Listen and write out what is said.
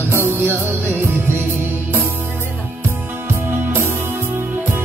Ha'u-nia leten.